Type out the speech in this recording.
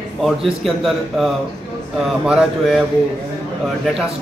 और जिसके अंदर हमारा जो है वो डाटा।